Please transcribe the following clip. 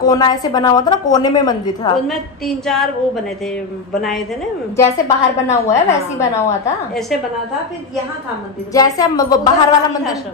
कोना ऐसे बना हुआ था ना, कोने में मंदिर था। उनमें 3-4 वो बने थे, बनाए थे ना, जैसे बाहर बना हुआ है वैसे ही बना हुआ था, ऐसे बना था। फिर यहाँ था मंदिर, जैसे हम बाहर वाला मंदिर।